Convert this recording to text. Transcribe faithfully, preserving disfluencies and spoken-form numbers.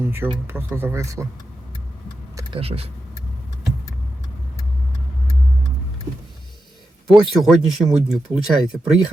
Нічого, просто зависло. Таке щось. По сьогоднішньому дню, виходить, проїхав.